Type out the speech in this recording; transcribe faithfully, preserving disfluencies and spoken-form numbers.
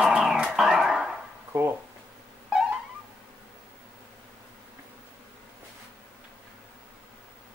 Cool.